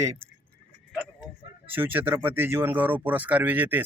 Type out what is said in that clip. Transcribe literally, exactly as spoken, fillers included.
शिवछत्रपती जीवनगौरव पुरस्कार विजेते.